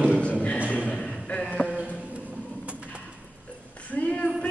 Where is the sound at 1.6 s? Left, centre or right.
Right.